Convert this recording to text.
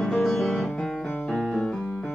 (no speech)